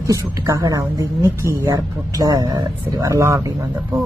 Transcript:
ஷூட்டுக்காக நான் வந்து இன்னைக்கு ஏர்போர்ட்ல சரி வரலாம் அப்படின்னு வந்தப்போ.